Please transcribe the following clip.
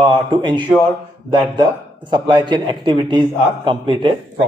to ensure that the supply chain activities are completed properly.